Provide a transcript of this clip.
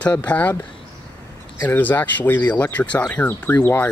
Tub pad, and it is actually the electrics out here and pre-wired.